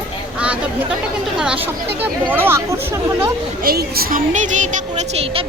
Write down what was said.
তো ভেতরটা কিন্তু ধরা সব থেকে বড় আকর্ষণ হলো এই সামনে যে এটা করেছে, এইটা।